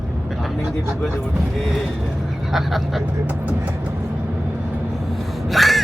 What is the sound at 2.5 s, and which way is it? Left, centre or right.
Speech, centre.